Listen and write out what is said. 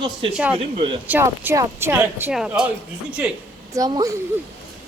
Çat. Nasıl ses çıkıyor değil mi böyle? Çat çat çat Gel. çat. Ya, düzgün çek. Zaman.